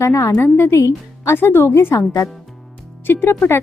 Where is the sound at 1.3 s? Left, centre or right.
Left.